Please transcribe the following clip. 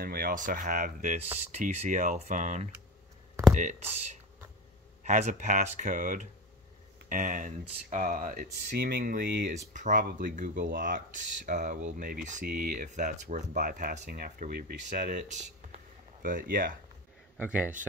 And we also have this TCL phone. It has a passcode, and it seemingly is probably Google locked. We'll maybe see if that's worth bypassing after we reset it. But yeah. Okay, so.